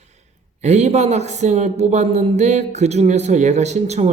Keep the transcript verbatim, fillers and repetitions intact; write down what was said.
A반 학생을 뽑았는데 그 중에서 얘가 신청을